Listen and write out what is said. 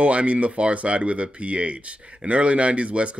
I mean the Pharcyde with a PH, an early 90s West